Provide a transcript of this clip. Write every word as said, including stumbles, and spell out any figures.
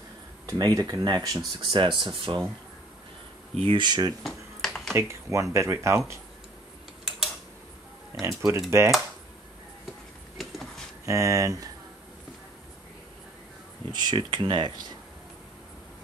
To make the connection successful, you should take one battery out and put it back, and it should connect.